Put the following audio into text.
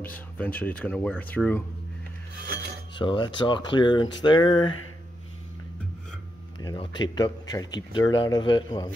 Eventually it's going to wear through. So that's all clearance there. And all taped up, try to keep dirt out of it. Well, I'm